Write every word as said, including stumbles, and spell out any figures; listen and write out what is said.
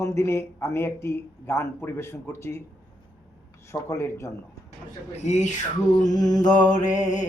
দিনে আমি একটি গান পরিবেশন করছি সকলের জন্য। কি সুন্দরে।